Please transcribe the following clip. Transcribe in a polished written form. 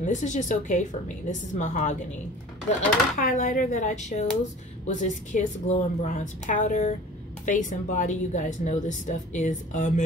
This is just okay for me. This is Mahogany. The other highlighter that I chose was this Kiss Glow and Bronze Powder. Face and body, you guys know this stuff is amazing.